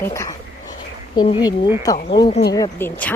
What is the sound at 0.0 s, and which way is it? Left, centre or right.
Speech, centre.